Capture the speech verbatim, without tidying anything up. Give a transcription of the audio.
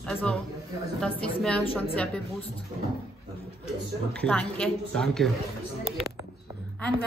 Also das ist mir schon sehr bewusst. Okay. Danke. Danke. Ein